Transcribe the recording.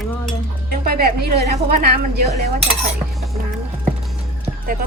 หม้อเลย ลงไปแบบนี้เลยนะ เพราะว่าน้ำมันเยอะแล้วว่าจะใส่กับน้ำแต่ก็